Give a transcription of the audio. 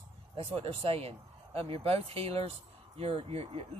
That's what they're saying. You're both healers. You're.